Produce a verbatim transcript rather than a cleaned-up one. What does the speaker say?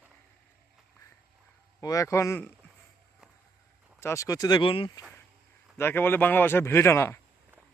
ও এখন চাষ করছে দেখুন, যাকে বলে বাংলা ভাষায় ভেলি টানা।